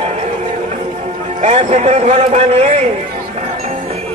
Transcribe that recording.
Kasih terus kono maning.